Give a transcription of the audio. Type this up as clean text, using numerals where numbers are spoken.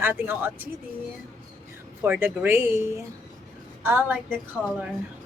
Ating OOTD for the gray. I like the color.